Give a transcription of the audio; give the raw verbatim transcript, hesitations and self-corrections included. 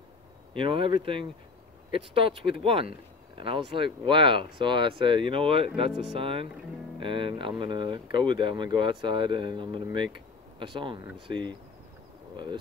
You know, everything, it starts with one. And I was like, wow. So I said, you know what? That's a sign. And I'm gonna go with that. I'm gonna go outside and I'm gonna make a song and see what this.